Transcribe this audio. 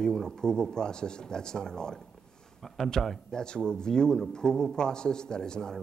Review and approval process, that's not an audit. I'm sorry. That's a review and approval process, that is not an